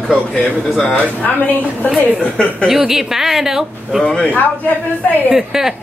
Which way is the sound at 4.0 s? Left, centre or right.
Centre.